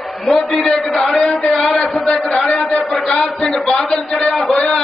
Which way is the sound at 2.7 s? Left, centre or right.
Centre.